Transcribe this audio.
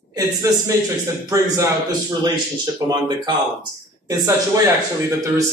It's this matrix that brings out this relationship among the columns in such a way, actually, that there is